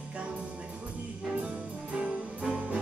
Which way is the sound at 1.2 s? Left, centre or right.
Right.